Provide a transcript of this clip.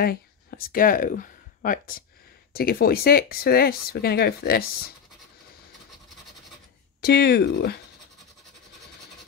Okay, let's go. Right, ticket 46 for this. We're going to go for this. 2.